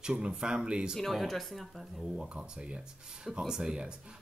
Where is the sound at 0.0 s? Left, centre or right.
Right.